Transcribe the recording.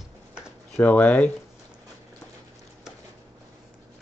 Shohei.